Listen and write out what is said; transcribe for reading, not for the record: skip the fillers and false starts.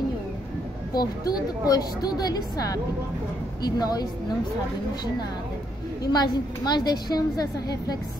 Pois tudo Ele sabe e nós não sabemos de nada. Mas deixamos essa reflexão.